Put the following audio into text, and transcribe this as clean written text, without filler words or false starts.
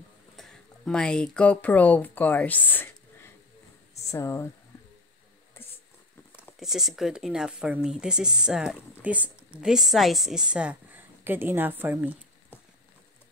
My GoPro, of course. So this is good enough for me. This size is good enough for me.